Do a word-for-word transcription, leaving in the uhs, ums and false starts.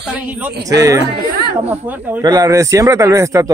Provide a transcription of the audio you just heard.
Sí. Pero la resiembra tal vez está